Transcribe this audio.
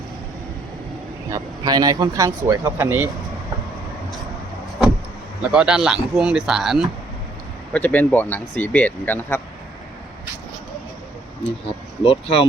ครับภายในค่อนข้างสวยครับคันนี้ แล้วก็ด้านหลังผู้โดยสาร ก็จะเป็นเบาะหนังสีเบจเหมือนกันนะครับ นี่ครับรถเข้า